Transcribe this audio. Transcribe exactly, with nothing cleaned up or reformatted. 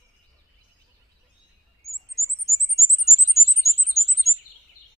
(no speech)